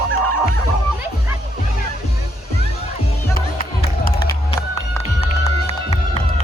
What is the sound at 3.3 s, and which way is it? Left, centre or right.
Music, left.